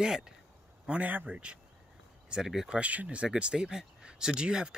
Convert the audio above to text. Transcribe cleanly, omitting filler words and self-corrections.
Debt on average. Is that a good question? Is that a good statement? So do you have